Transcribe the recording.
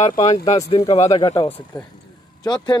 5-10 दिन का वादा घाटा हो सकता है। चौथे।